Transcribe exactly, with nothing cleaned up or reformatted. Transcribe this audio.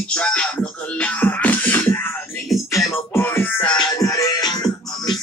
Drive, look alive, look alive. Niggas came up on the side, now they on the other.